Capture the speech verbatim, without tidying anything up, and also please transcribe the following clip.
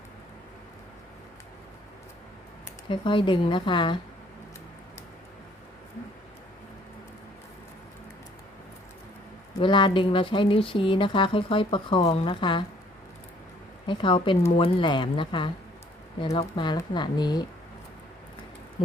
ค่อยๆดึงนะคะ เวลาดึงเราใช้นิ้วชี้นะคะค่อยๆประคองนะคะ ให้เขาเป็นม้วนแหลมนะคะ จะล็อกมาลักษณะนี้